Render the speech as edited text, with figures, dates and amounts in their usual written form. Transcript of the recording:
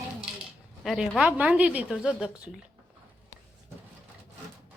અરે વાહ, બાંધી દીધો જો દક્ષુ.